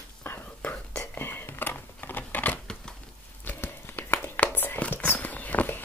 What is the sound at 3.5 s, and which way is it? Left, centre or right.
Whispering, left.